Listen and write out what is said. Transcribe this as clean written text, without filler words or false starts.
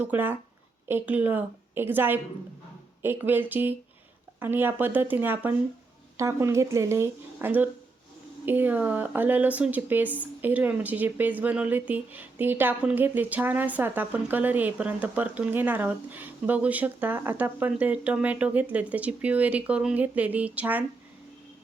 तुकडा, एक जाय, एक वेलची आणि या पद्धतीने आपण टाकून घेतलेले. आणि जो आलं लसूणची पेस्ट, हिरव्या मिरचीची पेस्ट बनवली ती ती टाकून घेतली. छान असं आता आपण कलर येईपर्यंत परतून घेणार आहोत. बघू शकता आता आपण ते टोमॅटो घेतले, त्याची प्युरी करून घेतलेली छान.